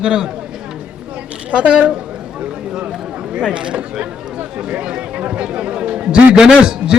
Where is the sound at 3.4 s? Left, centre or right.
Right.